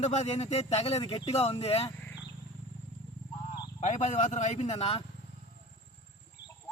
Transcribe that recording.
పాది ఏంటంటే తెగలేదు, గట్టిగా ఉంది. పై పది మాత్రం అయిపోయిందన్నా.